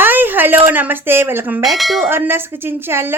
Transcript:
Hi, hello, నమస్తే, welcome back to Aruna's kitchen channel.